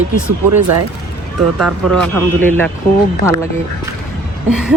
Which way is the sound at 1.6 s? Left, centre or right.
Centre.